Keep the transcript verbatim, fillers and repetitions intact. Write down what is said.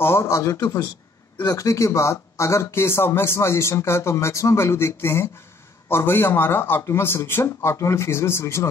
और objective function रखने के बाद अगर case of maximisation का है तो मैक्सिमम वैल्यू देखते हैं और वही हमारा optimal solution, optimal feasible solution.